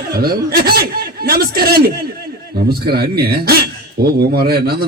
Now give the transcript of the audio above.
Hello. ನಮಸ್ಕಾರ ಅನ್ನಿ. ನಮಸ್ಕಾರ ಅನ್ಯ. ಹೋಗು ಮಾರಾಯ, ನನ್ನ.